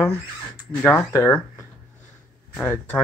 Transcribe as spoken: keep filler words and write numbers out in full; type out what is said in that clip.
Got there. I talked.